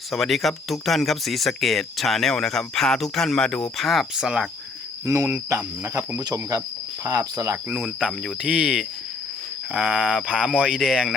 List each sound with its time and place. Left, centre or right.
0.1 s speech: centre
4.1 s speech: centre
5.0 s speech: right
5.5 s cricket: right
6.1 s cricket: right
7.1 s speech: right
7.7 s speech: centre
8.1 s speech: centre
8.4 s speech: centre